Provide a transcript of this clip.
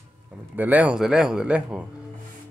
De lejos, de lejos, de lejos.